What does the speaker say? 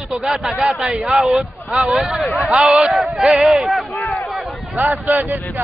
Gata, gata, e out, out, out, hei, hei! Lasă, Jessica!